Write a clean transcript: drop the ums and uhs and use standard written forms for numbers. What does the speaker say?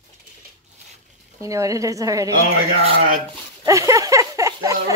You know what it is already. Oh my god!